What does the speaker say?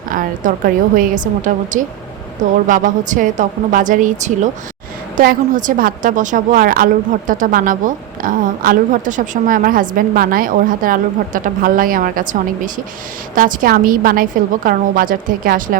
আর তরকারিও হয়ে গেছে মোটামুটি। তো ওর বাবা হচ্ছে তখনও বাজারেই ছিল। তো এখন হচ্ছে ভাতটা বসাবো আর আলুর ভর্তাটা বানাবো। আলুর ভর্তা সবসময় আমার হাজব্যান্ড বানায়, ওর হাতের আলুর ভর্তাটা ভাল লাগে আমার কাছে অনেক বেশি। তো আজকে আমিই বানাই ফেলবো, কারণ ও বাজার থেকে আসলে।